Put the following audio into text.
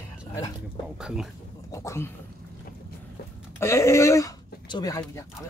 来了，这个宝坑，宝坑！哎呀呀呀呀！这边还有一条，